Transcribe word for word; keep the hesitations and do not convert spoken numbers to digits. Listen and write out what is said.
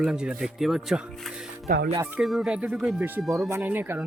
বললাম যেটা দেখতে পাচ্ছ। তাহলে আজকের ভিডিওটা এতটুকুই, বেশি বড় বানাই না কারণ।